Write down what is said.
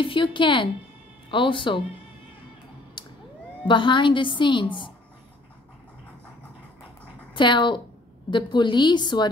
If you can also, behind the scenes, tell the police what